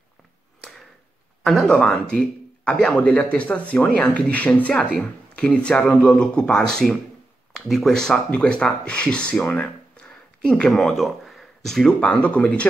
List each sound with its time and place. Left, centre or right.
1.4 s speech: centre
1.7 s speech: centre
9.5 s a sound: centre
11.0 s speech: centre
12.1 s speech: centre